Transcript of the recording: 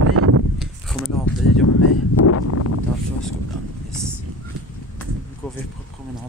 Promenadvideo med mig utanför skolan. Yes. Nu går vi på promenad.